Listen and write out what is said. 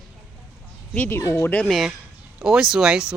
วิดีโอเด้อแม่ โอ้ย สวย